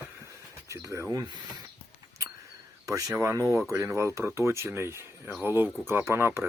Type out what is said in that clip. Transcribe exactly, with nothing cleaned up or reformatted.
Чи двигун. Поршньова нова, колінвал проточений, головку клапана.